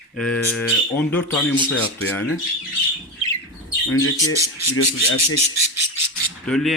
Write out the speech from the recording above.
14 tane yumurta yaptı yani. Önceki biliyorsunuz erkek.